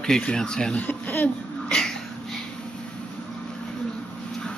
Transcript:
Okay, you can Santa.